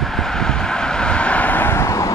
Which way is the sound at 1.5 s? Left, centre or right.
Left.